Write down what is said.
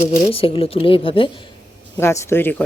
বেরোয়, সেগুলো তুলে এইভাবে গাছ তৈরি করে।